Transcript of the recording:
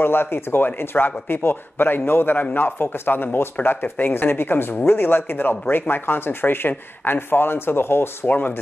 Likely to go and interact with people, but I know that I'm not focused on the most productive things, and it becomes really likely that I'll break my concentration and fall into the whole swarm of